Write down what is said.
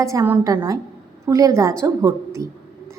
গাছ এমনটা নয়, ফুলের গাছও ভর্তি।